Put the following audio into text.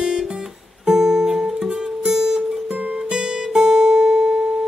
(no speech)